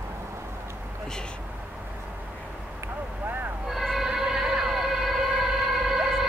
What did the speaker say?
Oh wow, it's moving out. That's